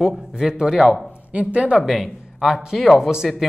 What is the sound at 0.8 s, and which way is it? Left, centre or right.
Speech, centre.